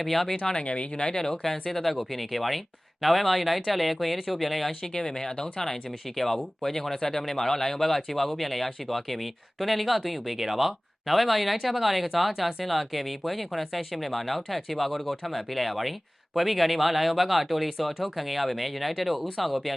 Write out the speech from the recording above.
ဖိအားပေးထားနိုင်ခဲ့ပြီး United တို့ခံစစ်သက်သက်ကိုဖြစ်နေခဲ့ပါတယ်။နောက်ပိုင်းမှာ United လည်းအခွင့်အရေးတချို့ပြန်လည်ရရှိခဲ့ပေမဲ့အသုံးချနိုင်ခြင်းမရှိခဲ့ပါဘူး။ပွဲချိန်81မိနစ်မှာတော့ Lion ဘက်ကခြေပွားကိုပြန်လည်ရရှိသွားခဲ့ပြီးတိုနယ်လီကသွင်းယူပေးခဲ့တာပါ။နောက်ပိုင်းမှာ United ဘက်ကလည်းကစားကျဆင်းလာခဲ့ပြီးပွဲချိန်88မိနစ်မှာနောက်ထပ်ခြေပွားကိုတကိုထပ်မံပေးလိုက်ရပါတယ်။ပွဲပြီးကန်ဒီမှာ Lion ဘက်ကတိုလီဆိုအထုတ်ခံခဲ့ရပေမဲ့ United တို့ဦးဆောင်ကိုပြန်